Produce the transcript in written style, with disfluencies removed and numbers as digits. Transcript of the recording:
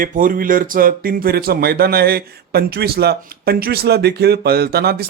Four व्हीलरचं तीन फेरीचं मैदान आहे. 25ला देखील पळताना दिसणार.